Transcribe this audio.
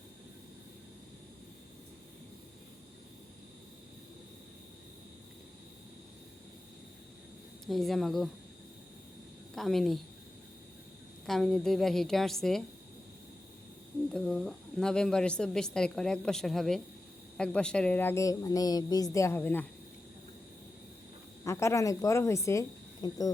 এই যে মাগো কামিনী, কামিনী দুইবার হিটে আসছে। তো নভেম্বরের 24 তারিখ করে এক বছর হবে। এক বছরের আগে মানে বীজ দেওয়া হবে না। আকার অনেক বড় হয়েছে কিন্তু।